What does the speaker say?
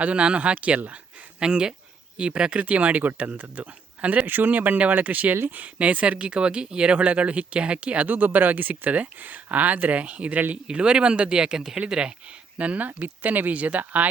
ಅದು ನಾನು ಹಾಕಿ ಅಲ್ಲ, ನನಗೆ ಈ ಪ್ರಕೃತಿ ಮಾಡಿಕೊಟ್ಟಂಥದ್ದು. ಅಂದರೆ ಶೂನ್ಯ ಬಂಡವಾಳ ಕೃಷಿಯಲ್ಲಿ ನೈಸರ್ಗಿಕವಾಗಿ ಎರೆಹುಳಗಳು ಹಿಕ್ಕೆ ಹಾಕಿ ಅದು ಗೊಬ್ಬರವಾಗಿ ಸಿಗ್ತದೆ. ಆದರೆ ಇದರಲ್ಲಿ ಇಳುವರಿ ಬಂದದ್ದು ಯಾಕೆ ಅಂತ ಹೇಳಿದರೆ ನನ್ನ ಬಿತ್ತನೆ ಬೀಜದ.